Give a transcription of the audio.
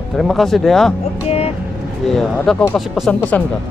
Terima kasih, Dek, ya. Okey. Iya, ada kau kasih pesan-pesan kah?